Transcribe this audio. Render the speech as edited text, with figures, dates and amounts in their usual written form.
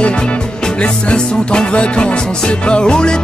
Les saints sont en vacances, on sait pas où les